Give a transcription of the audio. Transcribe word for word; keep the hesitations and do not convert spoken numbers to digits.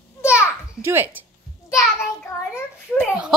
Yeah. Do it. Dad, I got a present.